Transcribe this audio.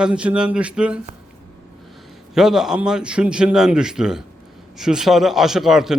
İçinden düştü. Ya da ama şunun içinden düştü. Şu sarı aşı kartı.